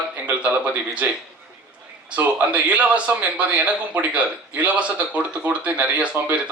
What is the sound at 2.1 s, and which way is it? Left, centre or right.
A man's voice, centre.